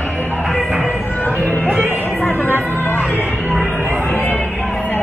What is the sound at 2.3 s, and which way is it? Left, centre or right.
Music, right.